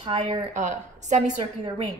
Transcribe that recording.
Entire semicircular ring.